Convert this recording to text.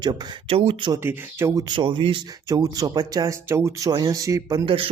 મુજબ 1400થી 1420, 1450, 1480, 1500.